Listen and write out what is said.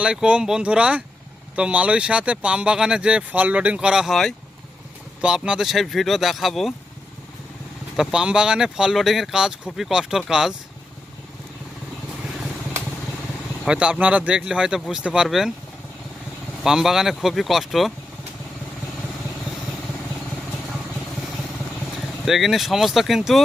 আলাইকুম বন্ধুরা, তো মালয়েশিয়াতে পাম বাগানে যে ফল লোডিং করা হয়, তো আপনাদের সেই ভিডিও দেখাবো। তো পাম বাগানে ফল লোডিংয়ের কাজ খুবই কষ্টর কাজ, হয়তো আপনারা দেখলে হয়তো বুঝতে পারবেন পাম বাগানে খুবই কষ্ট। তো এখানে সমস্ত কিন্তু।